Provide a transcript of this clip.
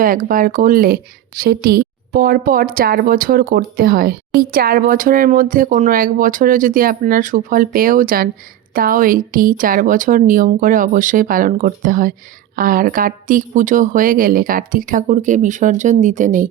একবার করলে সেটি পরপর 4 বছর করতে হয়। এই 4 বছরের মধ্যে কোনো এক বছরে যদি আপনার সুফল পেয়েও যান, তাও এইটি 4 বছর নিয়ম করে অবশ্যই পালন করতে হয়। আর কার্তিক পুজো হয়ে গেলে কার্তিক ঠাকুরকে বিসর্জন দিতে নেই।